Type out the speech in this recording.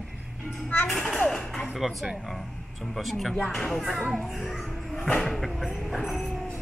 안 뜨거워. 뜨겁지? 어, 좀 더 식혀. 야,